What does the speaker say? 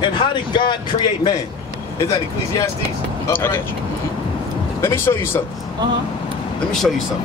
And how did God create man? Is that Ecclesiastes? I got you. Let me show you something. Let me show you something.